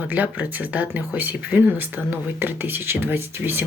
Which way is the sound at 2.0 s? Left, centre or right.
Right.